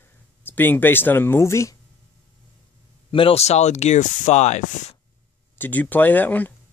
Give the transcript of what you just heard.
It's being based on a movie. Metal Solid Gear 5. Did you play that one?